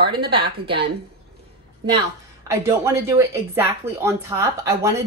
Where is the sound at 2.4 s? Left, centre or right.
Centre.